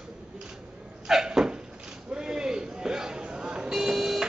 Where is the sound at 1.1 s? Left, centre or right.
Centre.